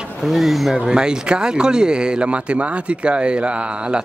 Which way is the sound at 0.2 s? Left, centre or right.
Centre.